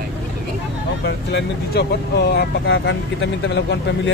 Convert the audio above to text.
Oh, berarti selain dicopot, apakah akan kita minta melakukan pemilihan?